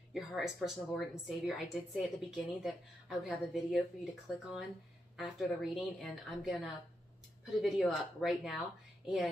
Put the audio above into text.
Your heart as personal Lord and Savior. I did say at the beginning that I would have a video for you to click on after the reading, and I'm gonna put a video up right now. And